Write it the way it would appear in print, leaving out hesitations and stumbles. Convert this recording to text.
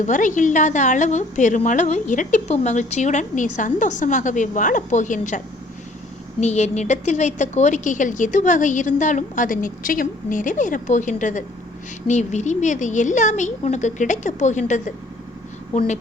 இதுவரை இல்லாத அளவு பெருமளவு இரட்டிப்பு மகிழ்ச்சியுடன் நீ சந்தோஷமாகவே வாழப்போகின்றாய். நீ என்னிடத்தில் வைத்த கோரிக்கைகள் எதுவாக இருந்தாலும் அது நிச்சயம் நிறைவேறப் போகின்றது. நீ விரும்பியது எல்லாமே உனக்கு கிடைக்கப் போகின்றது. உன்னை